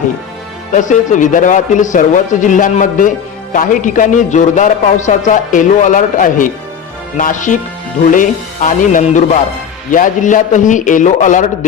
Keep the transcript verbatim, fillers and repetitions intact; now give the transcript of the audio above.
तसेच विदर्भातील सर्वच जिल्ह्यांमध्ये काही ठिकाणी जोरदार पावसाचा येलो अलर्ट आहे. नाशिक, धुळे आणि नंदुरबार या जिल्ह्यातही येलो अलर्ट.